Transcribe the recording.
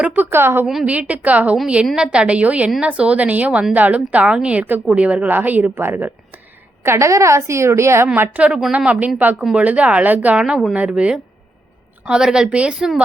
பொறுப்புக்காகவும் வீட்டுக்காகவும் என்ன தடையோ என்ன சோதனையோ வந்தாலும் தாங்கி நிற்கக்கூடியவர்களாக இருப்பார்கள். கடகராசியுடைய மற்றொரு குணம் அப்படின்னு பார்க்கும் பொழுது அழகான உணர்வு. அவர்கள் பேசும்.